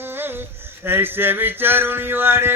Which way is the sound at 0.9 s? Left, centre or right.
Right.